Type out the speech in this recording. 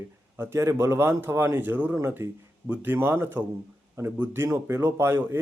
અત્યારે બલવાન થવાની જરૂર નથી, બુદ્ધિમાન થવું. અને બુદ્ધિનો પેલો પાયો એ.